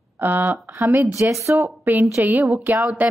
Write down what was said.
हमें जेसो पेंट चाहिए। वो क्या होता है?